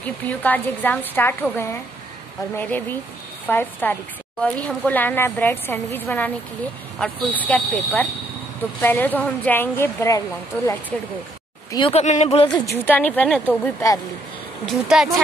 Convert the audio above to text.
कि पीयू का आज एग्ज़ाम स्टार्ट हो गए हैं और मेरे भी 5 तारीख से। तो अभी हमको लाना है ब्रेड सैंडविच बनाने के लिए और फुलस्कैप पेपर। तो पहले तो हम जाएंगे ब्रेड लाने, तो let's get go. PU का मैंने बोला था जूता नहीं पहने तो भी पहन ली, जूता अच्छा।